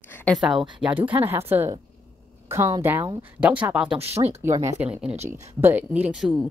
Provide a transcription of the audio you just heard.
And so y'all do kind of have to calm down. Don't chop off, don't shrink your masculine energy, but needing to